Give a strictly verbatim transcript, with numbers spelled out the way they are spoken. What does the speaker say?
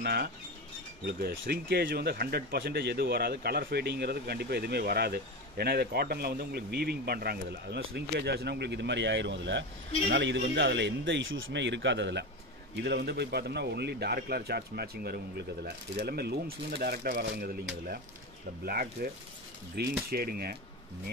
உங்களுக்கு ஷ்ரிங்கேஜ் வந்து hundred percentage எதுவும் வராது. கலர் ஃபேடிங்கிறது கண்டிப்பாக எதுவுமே வராது. ஏன்னா இதை காட்டனில் வந்து உங்களுக்கு வீவிங் பண்ணுறாங்க இதில். அதனால் ஷ்ரிங்கேஜ் ஆச்சுன்னா உங்களுக்கு இது மாதிரி ஆயிரும் அதில். அதனால் இது வந்து அதில் எந்த இஷ்யூஸுமே இருக்காது அதில். இதில் வந்து போய் பார்த்தோம்னா only dark colour charts matching வரும் உங்களுக்கு அதில். இது எல்லாமே லூம்ஸ்லேருந்து டேரெக்டாக வராதுங்க இது இல்லைங்க. இதில் இந்த பிளாக்கு க்ரீன் ஷேடுங்க.